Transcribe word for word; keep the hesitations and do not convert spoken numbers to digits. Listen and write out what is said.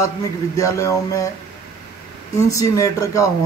प्राथमिक विद्यालयों में इंसिनरेटर का।